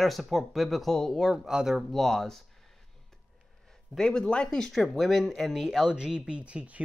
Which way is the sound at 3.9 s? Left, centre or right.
Centre.